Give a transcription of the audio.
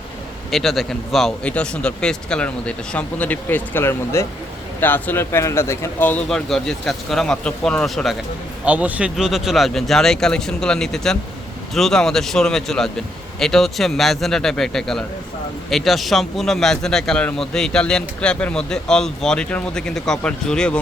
এটা দেখেন, ওয়াও, এটাও সুন্দর পেস্ট কালারের মধ্যে, এটা সম্পূর্ণ ডিপ পেস্ট কালারের মধ্যে। এটা আঁচলের প্যানেলটা দেখেন, all over gorgeous কাজ করা, মাত্র 1500 টাকা। অবশ্যই দ্রুত চলে আসবেন, যারা এই কালেকশনগুলো নিতে চান দ্রুত আমাদের শোরুমে চলে আসবেন। এটা হচ্ছে ম্যাজেন্ডা টাইপের একটা কালার, এটা সম্পূর্ণ ম্যাজেন্ডা কালারের মধ্যে, ইটালিয়ান ক্র্যাপের মধ্যে, অল বডিটার মধ্যে কিন্তু কপার জুড়ি এবং